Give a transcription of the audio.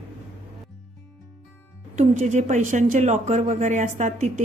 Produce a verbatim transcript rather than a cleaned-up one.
तुमचे जे पैशांचे लॉकर वगैरे असतात तिथे.